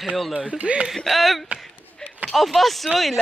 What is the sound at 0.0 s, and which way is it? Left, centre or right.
Speech, centre.